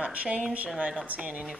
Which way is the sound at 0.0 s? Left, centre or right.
Right.